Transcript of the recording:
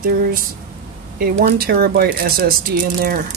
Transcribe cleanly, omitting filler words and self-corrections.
There's a 1 terabyte SSD in there.